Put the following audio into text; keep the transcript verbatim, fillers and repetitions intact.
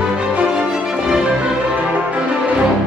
(no speech)